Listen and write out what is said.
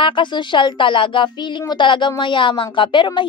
Nakakasosyal talaga. Feeling mo talaga mayaman ka, pero